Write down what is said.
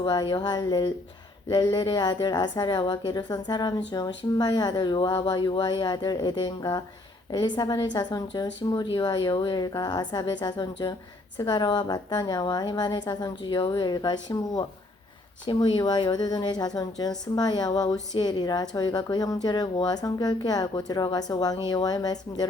여할렐렐의 아들 아사랴와 게르손 사람 중 심마의 아들 요아와 요아의 아들 에덴과 엘리사반의 자손 중 시므리와 여우엘과 아삽의 자손 중 스가랴와 맛다냐와 헤만의 자손 중 여우엘과 시므이와 여두둔의 자손 중 스마야와 웃시엘이라. 저희가 그 형제를 모아 성결케 하고 들어가서 왕이 여호와의 말씀대로.